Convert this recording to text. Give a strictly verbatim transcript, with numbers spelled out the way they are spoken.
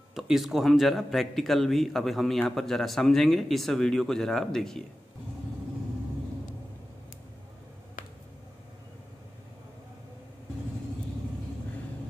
तो इसको हम ज़रा प्रैक्टिकल भी अब हम यहाँ पर ज़रा समझेंगे। इस वीडियो को ज़रा आप देखिए।